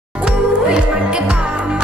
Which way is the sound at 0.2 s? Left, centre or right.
Right.